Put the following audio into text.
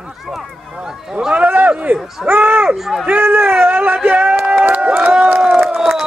Тили, молодец!